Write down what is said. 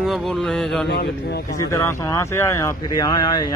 बोल रहे हैं जाने के लिए। इसी तरह से वहाँ से आए, यहाँ फिर यहाँ आए।